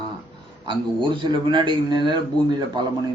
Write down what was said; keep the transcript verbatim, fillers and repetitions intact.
அங்கே ஒரு சில வினாடிகள் நிலையில பூமியில் பல மணி.